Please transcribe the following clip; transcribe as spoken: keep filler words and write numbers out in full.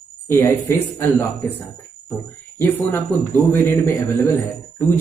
A I face unlock के साथ। तो ये फोन आपको दो वेरिएंट में अवेलेबल है, टू।